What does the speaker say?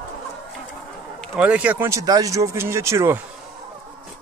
Olha aqui a quantidade de ovo que a gente já tirou.